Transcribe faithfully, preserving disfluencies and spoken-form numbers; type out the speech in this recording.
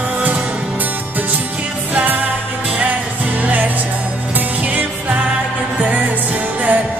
But you can't fly unless you let you. You can't fly unless you let.